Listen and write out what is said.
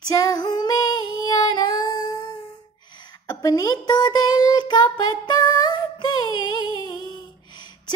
चाहूँ मैं या ना, अपने तो दिल का पता दे।